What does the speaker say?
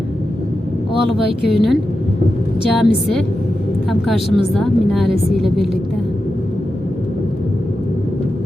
Ovalıbay Köyü'nün Camisi tam karşımızda minaresiyle birlikte.